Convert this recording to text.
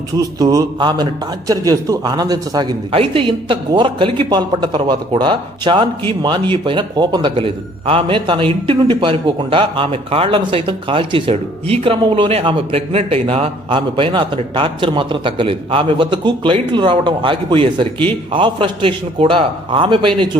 చూస్తూ ఆమెను టార్చర్ చేస్తూ ఆనందించసాగింది. అయితే ఇంత ఘోర కలికి పాల్పడ్డ తర్వాత కూడా చాన్ కి మాన్యి పైన కోపం తగ్గలేదు. ఆమె తన ఇంటి నుండి పారిపోకుండా ఆమె కాళ్లను సైతం కాల్చేశాడు. ఈ క్రమంలోనే ఆమె ప్రెగ్నెంట్ అయినా ఆమె పైన అతని టార్చర్ మాత్రం తగ్గలేదు. ఆమె వద్దకు క్లయింట్లు రావడం ఆగిపోయేసరికి ఆ ఫ్రస్ట్రేషన్ కూడా ఆమె పైనే.